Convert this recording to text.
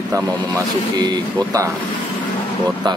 Kita mau memasuki kota.